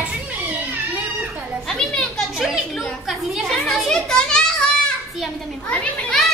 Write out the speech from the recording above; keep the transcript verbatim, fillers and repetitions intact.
Me gusta la A mí me encanta. Yo en mi club casi siempre no siento nada. Sí, a mí también. A mí me